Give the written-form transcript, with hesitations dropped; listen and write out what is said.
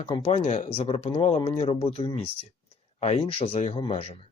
Компанія запропонувала мені роботу в місті, а інша за його межами.